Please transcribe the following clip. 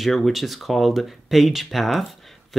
Which is called PagePath.